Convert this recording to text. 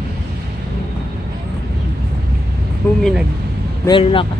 Huminag. Meron na.